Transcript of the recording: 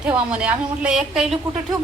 ठेवा म्हणे. आम्ही म्हटलं एकट्याला कुठं ठेवू?